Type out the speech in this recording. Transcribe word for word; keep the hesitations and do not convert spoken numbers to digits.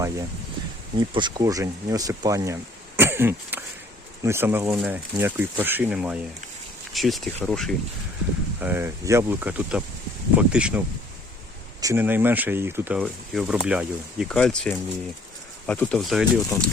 Ні пошкоджень, ні осипання. Ну і саме головне, ніякої парші немає. Чисті, хороші е, яблука. Тут фактично чи не найменше я їх тут і обробляю. І кальцієм, і... а тут взагалі отам.